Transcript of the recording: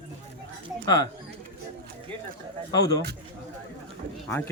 ಹಾಂ, ಹೌದು.